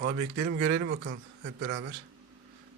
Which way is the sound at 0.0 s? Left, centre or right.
Right.